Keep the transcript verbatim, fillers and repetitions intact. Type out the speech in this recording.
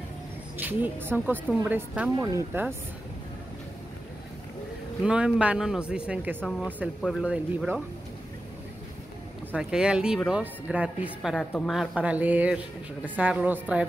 Y son costumbres tan bonitas. No en vano nos dicen que somos el pueblo del libro. O sea, que haya libros gratis para tomar, para leer, regresarlos, traer.